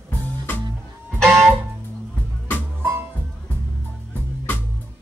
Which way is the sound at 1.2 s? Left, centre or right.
Centre.